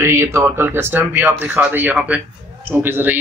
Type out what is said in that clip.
ये तवक्कल का स्टैम्प भी आप दिखा दें यहाँ पे, चूँकि ज़रा।